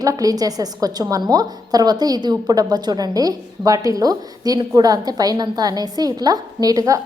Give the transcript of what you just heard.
ఇట్లా క్లీన్ చేసేసుకోవచ్చు మనము. తర్వాత ఇది ఉప్పు డబ్బా చూడండి, బాటిల్లు, దీనికి కూడా అంతే పైనంతా అనేసి ఇట్లా నీట్గా.